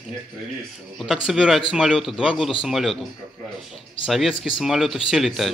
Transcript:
Вот так собирают самолеты. 2 года самолету. Советские самолеты все летают.